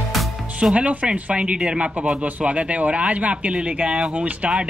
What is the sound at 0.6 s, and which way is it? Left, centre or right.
Speech, right.